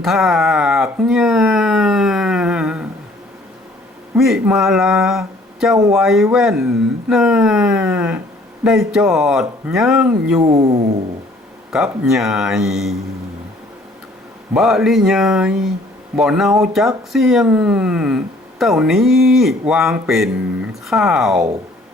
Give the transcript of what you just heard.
ถากหญ้า วิมาลาเจ้าไวแว่นหน้า ได้จอดยั้งอยู่กับยาย บริยายบ่เนาจักเสี้ยง เต้านี้วางเป๋นค่าว